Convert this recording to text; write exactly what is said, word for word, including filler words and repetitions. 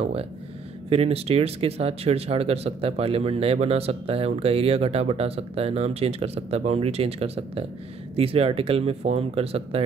हुआ है। फिर इन स्टेट्स के साथ छेड़छाड़ कर सकता है पार्लियामेंट, नए बना सकता है, उनका एरिया घटा बढ़ा सकता है, नाम चेंज कर सकता है, बाउंड्री चेंज कर सकता है। तीसरे आर्टिकल में फॉर्म कर सकता है।